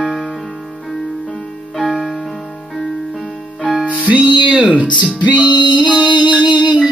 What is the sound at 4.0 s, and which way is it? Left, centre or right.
Music, right.